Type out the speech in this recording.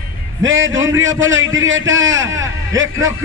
මේ දුම්රිය පොළ ඉදිරියට එක්.